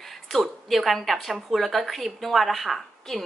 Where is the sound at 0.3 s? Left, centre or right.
Centre.